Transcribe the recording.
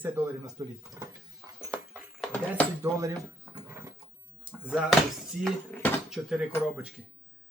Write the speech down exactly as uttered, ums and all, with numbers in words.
доларів на столі. десять доларів за ось ці чотири коробочки.